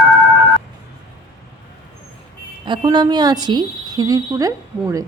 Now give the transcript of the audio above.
এখন আমি আছি খিদিরপুরের মোড়ে।